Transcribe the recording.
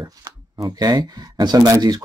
Okay, and sometimes these